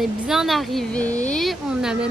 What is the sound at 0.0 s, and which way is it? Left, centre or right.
Speech, centre.